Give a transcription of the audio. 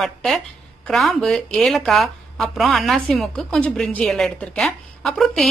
பட்டை, கிராம்பு, ஏலக்காய், அப்புறம் அன்னாசி மொக்கு, கொஞ்சம் பிரிஞ்சி எல்லாம் எடுத்திருக்கேன். அப்புறம்.